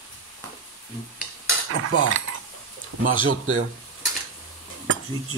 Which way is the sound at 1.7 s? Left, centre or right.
Right.